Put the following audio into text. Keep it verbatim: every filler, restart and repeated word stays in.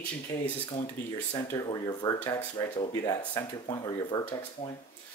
H and K is just going to be your center or your vertex, right? So it'll be that center point or your vertex point.